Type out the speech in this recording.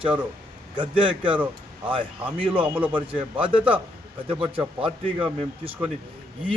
ఇచ్చారో, గద్దె ఎక్కారో ఆ హామీలో అమలుపరిచే బాధ్యత ప్రతిపక్ష పార్టీగా మేము తీసుకొని ఈ.